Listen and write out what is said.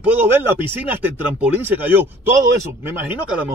Puedo ver la piscina, hasta el trampolín se cayó. Todo eso. Me imagino que a lo mejor